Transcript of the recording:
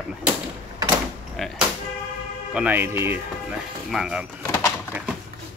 Này. Đấy. Con này thì này, màng ấm. Okay.